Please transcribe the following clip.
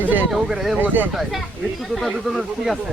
মৃত্যু তো ঠিক আছে।